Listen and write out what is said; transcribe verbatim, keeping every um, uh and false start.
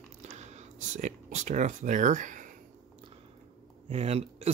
Let's see, we'll start off there. And